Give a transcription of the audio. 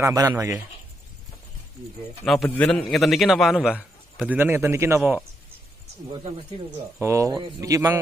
Rambanan, Mbah, nggih. Nggih. Napa bendinten ngeten iki napa anu, Mbah? Bendinten ngeten iki napa? Mboten mesti lho kula. Oh, niki mang.